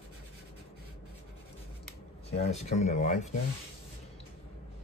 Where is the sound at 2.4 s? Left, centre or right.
Left.